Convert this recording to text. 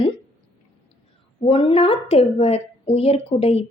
ஒண்ணாத் தெவ்வர் உயர்குடை.